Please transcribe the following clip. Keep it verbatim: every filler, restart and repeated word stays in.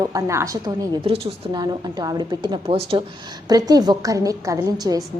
అన్న ఆశతోనే ఎదురు చూస్తున్నాను అంటూ ఆవిడ పెట్టిన పోస్ట్ ప్రతి ఒక్కరిని కదిలించి వేసింది.